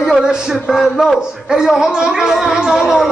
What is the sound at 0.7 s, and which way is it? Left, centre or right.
Speech, centre.